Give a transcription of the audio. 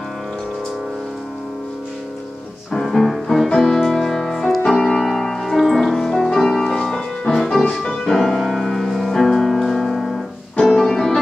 (no speech)